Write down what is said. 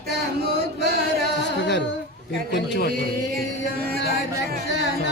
Sister గారు, మీరు కొంచెం అటు. రక్షణ.